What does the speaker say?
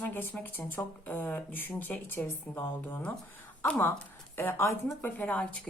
Geçmek için çok düşünce içerisinde olduğunu ama aydınlık ve ferah.